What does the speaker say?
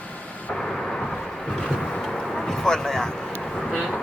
ไม่มีคนเลยอ่ะ อืม